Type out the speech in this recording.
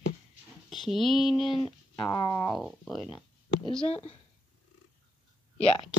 Keenan Allen. Is that? Yeah.